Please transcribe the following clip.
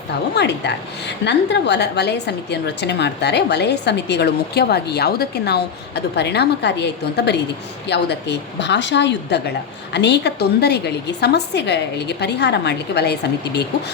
ಪ್ರಸ್ತಾವ ಮಾಡಿದ್ದಾರೆ. ನಂತರ ವಲಯ ಸಮಿತಿಯನ್ನು ರಚನೆ ಮಾಡ್ತಾರೆ. ವಲಯ ಸಮಿತಿಗಳು ಮುಖ್ಯವಾಗಿ ಯಾವುದಕ್ಕೆ ನಾವು ಅದು ಪರಿಣಾಮಕಾರಿಯಾಯಿತು ಅಂತ ಬರೀರಿ. ಯಾವುದಕ್ಕೆ? ಭಾಷಾ ಯುದ್ಧಗಳ ಅನೇಕ ತೊಂದರೆಗಳಿಗೆ, ಸಮಸ್ಯೆಗಳಿಗೆ ಪರಿಹಾರ ಮಾಡಲಿಕ್ಕೆ ವಲಯ ಸಮಿತಿ ಬೇಕು.